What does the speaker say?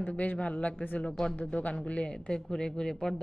কিন্তু বেশ ভালো লাগতেছিল পর্দার দোকানগুলিতে ঘুরে ঘুরে পর্দা।